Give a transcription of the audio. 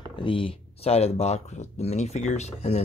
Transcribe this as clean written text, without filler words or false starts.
The side of the box with the minifigures, and then